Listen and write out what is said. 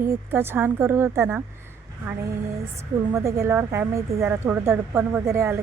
इतका छान करत होता ना. आणि स्कूलमध्ये गेल्यावर काय माहिती जरा थोडं दडपण वगैरे आलं.